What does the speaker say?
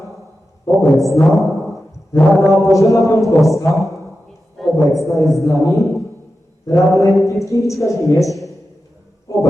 Obecna. Radna Bożena Piątkowska. Obecna jest z nami. Radny Pietkiewicz Kazimierz.